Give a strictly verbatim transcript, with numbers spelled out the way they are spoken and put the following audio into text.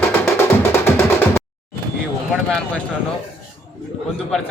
ఈ ఉమ్మడి మేనిఫెస్టోలో పొందుపరిచిన.